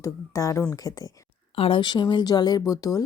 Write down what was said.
দারুণ খেতে। 250 ml জলের বোতল।